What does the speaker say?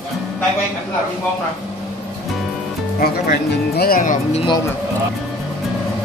Đây quay cảnh làm chuyên môn nè. Rồi các bạn nhìn thấy đang làm chuyên môn nè.